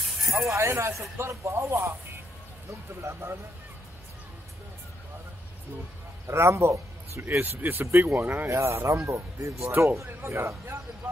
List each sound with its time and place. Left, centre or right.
0.4 s speech: right
3.0 s speech: right
6.2 s speech: right
8.5 s speech: right